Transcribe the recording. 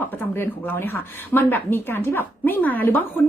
ประจำเดือนของเราเนี่ยค่ะ มันแบบมีการที่แบบไม่มาหรือบางคน